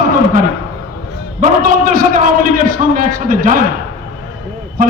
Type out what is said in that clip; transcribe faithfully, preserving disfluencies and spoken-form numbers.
গণতন্ত্রের সাথে আওয়ামী লীগের সঙ্গে একসাথে যায় না। ফলে।